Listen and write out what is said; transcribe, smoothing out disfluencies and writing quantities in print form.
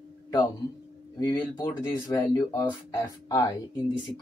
term, we will put this value of Fi in this